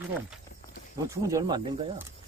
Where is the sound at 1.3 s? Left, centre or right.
Centre.